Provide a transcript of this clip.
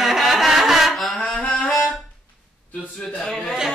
Tout de suite après.